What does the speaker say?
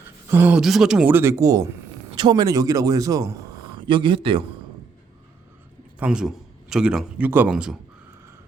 누수가 좀 오래됐고 처음에는 여기라고 해서 여기 했대요. 방수 저기랑 유가 방수.